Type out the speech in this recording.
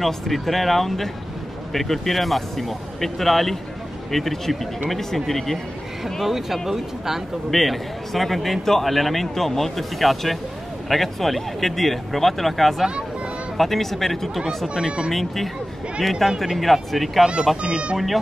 Nostri tre round per colpire al massimo pettorali e tricipiti. Come ti senti, Ricky? Brucia, brucia tanto, brucia. Bene, sono contento, allenamento molto efficace. Ragazzuoli, che dire, provatelo a casa, fatemi sapere tutto qua sotto nei commenti. Io intanto ringrazio Riccardo, battimi il pugno.